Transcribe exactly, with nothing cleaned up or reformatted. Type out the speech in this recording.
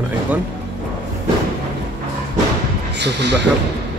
أيضا. شوف البحر.